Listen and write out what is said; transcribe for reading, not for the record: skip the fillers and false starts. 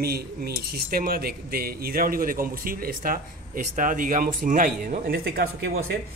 Mi sistema de hidráulico de combustible está, digamos, sin aire, ¿no? En este caso, ¿qué voy a hacer?